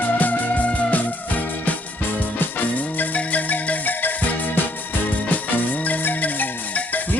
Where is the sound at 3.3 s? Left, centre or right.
Left.